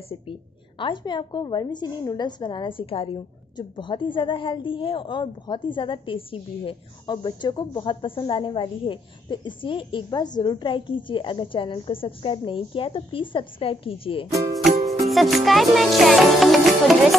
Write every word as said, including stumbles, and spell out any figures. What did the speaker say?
Recipe. आज मैं आपको वर्मिसेली नूडल्स बनाना सिखा रही हूँ, जो बहुत ही ज़्यादा हेल्दी है और बहुत ही ज़्यादा टेस्टी भी है और बच्चों को बहुत पसंद आने वाली है। तो इसे एक बार ज़रूर ट्राई कीजिए। अगर चैनल को सब्सक्राइब नहीं किया है तो प्लीज़ सब्सक्राइब कीजिए। Subscribe my channel Easy Food Recipe.